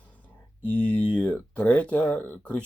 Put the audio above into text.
І третя.